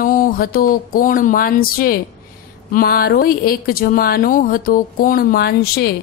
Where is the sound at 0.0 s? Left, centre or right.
Left.